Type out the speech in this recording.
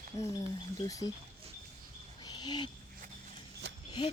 เออ ดูสิ เห็ด เห็ด